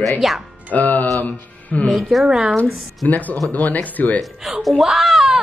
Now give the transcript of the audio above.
Right? Yeah. Make your rounds. The next one, the one next to it. Wow!